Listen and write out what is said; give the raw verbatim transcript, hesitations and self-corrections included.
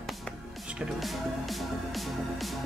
Skadoosh.